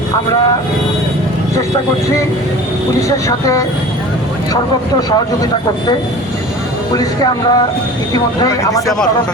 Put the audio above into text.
আমরা চেষ্টা করছি পুলিশের সাথে সর্বত্র সহযোগিতা করতে। পুলিশকে আমরা ইতিমধ্যেই আমাদের তরফ।